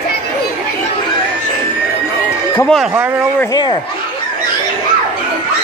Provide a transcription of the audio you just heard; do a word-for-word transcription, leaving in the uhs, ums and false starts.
Come on, Harmon, over here.